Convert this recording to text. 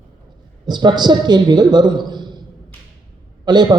Structure கேள்விகள் வருமா? பழைய.